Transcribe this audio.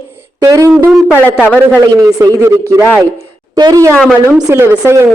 தெரிந்தும் பல தவறுகளை நீ செய்திருக்கிறாய். தெரியாமலும் சில விஷயங்கள்.